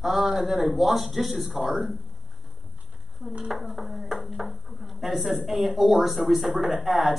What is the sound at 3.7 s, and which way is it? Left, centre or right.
Speech, centre.